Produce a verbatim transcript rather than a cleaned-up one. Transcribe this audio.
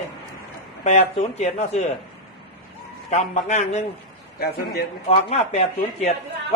แปดศูนย์เจ็ดเนาะซื้อ กำบักง่างหนึ่ง แปดศูนย์เจ็ด ออกมาแปดศูนย์เจ็ด.